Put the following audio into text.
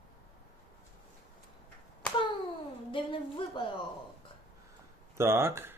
Пам! Дивний випадок. Так.